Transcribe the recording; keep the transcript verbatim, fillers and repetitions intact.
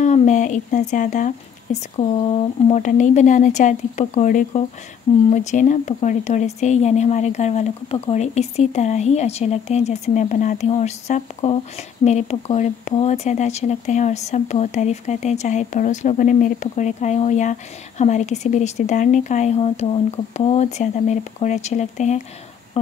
मैं इतना ज़्यादा इसको मोटा नहीं बनाना चाहती पकौड़े को। मुझे ना पकौड़े थोड़े से, यानी हमारे घर वालों को पकौड़े इसी तरह ही अच्छे लगते हैं जैसे मैं बनाती हूँ, और सबको मेरे पकौड़े बहुत ज़्यादा अच्छे लगते हैं और सब बहुत तारीफ़ करते हैं, चाहे पड़ोस लोगों ने मेरे पकौड़े खाए हों या हमारे किसी भी रिश्तेदार ने खाए हों, तो उनको बहुत ज़्यादा मेरे पकौड़े अच्छे लगते हैं।